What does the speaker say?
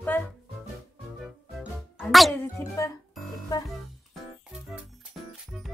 뒷발. 앉아야지, 뒷발. 뒷발.